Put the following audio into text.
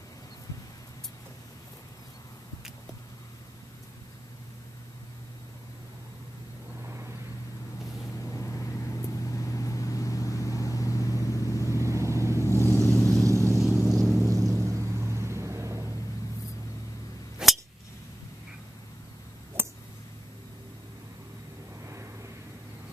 (no speech)